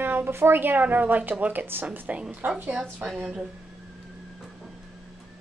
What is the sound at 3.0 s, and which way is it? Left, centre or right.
Speech, centre.